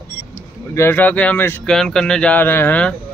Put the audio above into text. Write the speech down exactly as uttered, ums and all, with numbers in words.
जैसा कि हम स्कैन करने जा रहे हैं।